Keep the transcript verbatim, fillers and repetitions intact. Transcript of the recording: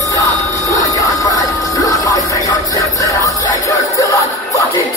Stop! I got red on my fingertips and I'll take you till I'm fucking.